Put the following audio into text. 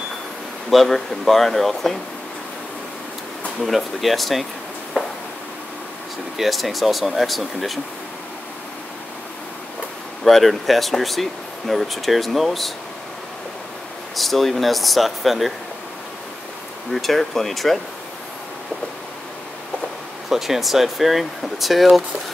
Lever and bar end are all clean. Moving up to the gas tank. See, the gas tank's also in excellent condition. Rider and passenger seat, no rips or tears in those. Still even has the stock fender. Rear tire, plenty of tread. Clutch hand side fairing on the tail.